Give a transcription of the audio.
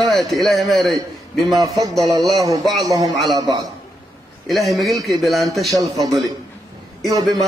Ilaahay ma eray bimaa fadala Allaahu bacdahum calaa bacd. Ilaahay magalkii bilaanta shal fadli iyo bimaa.